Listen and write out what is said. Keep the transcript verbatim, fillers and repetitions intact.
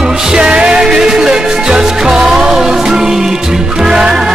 Sheriff lips just cause me to cry.